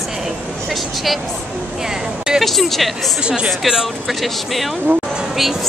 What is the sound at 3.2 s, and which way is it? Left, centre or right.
A woman's voice, centre.